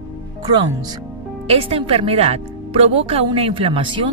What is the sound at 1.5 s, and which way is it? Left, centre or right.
Speech, centre.